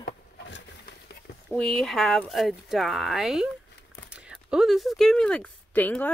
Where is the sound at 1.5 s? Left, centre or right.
Centre.